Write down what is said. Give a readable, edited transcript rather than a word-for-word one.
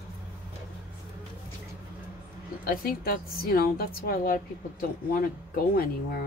I think that's, you know, that's why a lot of people don't want to go anywhere.